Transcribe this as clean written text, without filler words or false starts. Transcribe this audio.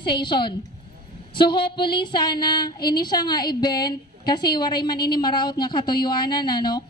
So hopefully sana ini siya nga event, kasi waray man ini maraot nga katuyoanan, ano.